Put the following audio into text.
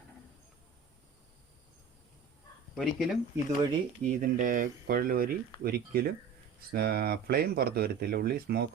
ഒരിക്കലും ഇതുവഴി ഇതിന്റെ കുഴൽ വഴി ഒരിക്കലും ഫ്ലെയിം പുറത്ത് വരത്തില്ല, ഉള്ളി സ്മോക്ക്.